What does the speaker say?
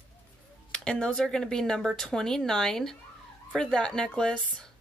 And those are going to be number 29 for that necklace.